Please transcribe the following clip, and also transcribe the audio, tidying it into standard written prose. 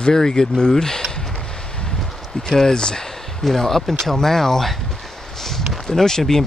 Very good mood because, you know, up until now, the notion of being